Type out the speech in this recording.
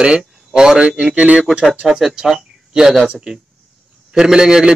करें और इनके लिए कुछ अच्छा से अच्छा किया जा सके। फिर मिलेंगे अगले।